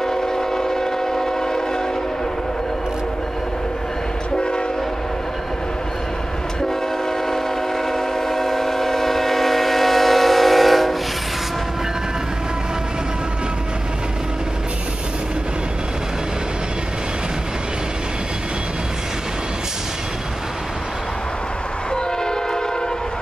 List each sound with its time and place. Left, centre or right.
0.0 s train: centre
6.6 s train: centre
21.9 s train: left